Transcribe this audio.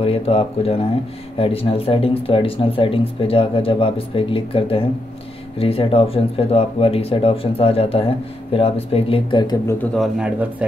रही है तो आपको जाना है एडिशनल सेटिंग्स। तो एडिशनल सेटिंग्स पे जाकर जब आप इस पर क्लिक करते हैं रीसेट ऑप्शंस पे, तो आपके पास रीसेट ऑप्शंस आ जाता है। फिर आप इस पर क्लिक करके Bluetooth all network.